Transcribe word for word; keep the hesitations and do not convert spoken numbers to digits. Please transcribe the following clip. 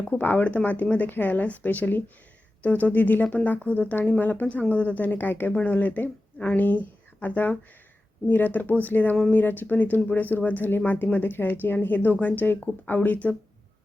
खूप आवडतं मातीमध्ये खेळायला स्पेशली. तर तो दिदीला पण दाखवत होता आणि मला पण सांगत होता त्याने काय काय बनवलं ते. आणि आता मीरा तर पोहोचली, त्यामुळे मीराची पण इथून पुढे सुरुवात झाली मातीमध्ये खेळायची. आणि हे दोघांच्याही खूप आवडीचं.